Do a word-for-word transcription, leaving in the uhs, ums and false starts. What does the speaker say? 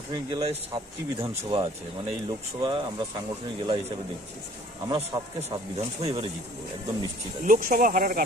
সাংগঠনিক জেলায় সাতটি বিধানসভা আছে, মানে এই লোকসভা আমরা সাংগঠনিক জেলা হিসেবে দেখছি, আমরা সাতকে সাত বিধানসভা এবারে জিতবো, একদম নিশ্চিত আছে। লোকসভা হারার কারণ?